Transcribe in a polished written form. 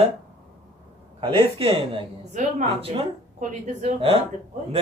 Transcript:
Qalaysiz keyin aka? Zo'rman deb. Tinchmi? Qo'lingda zo'rman deb qo'y.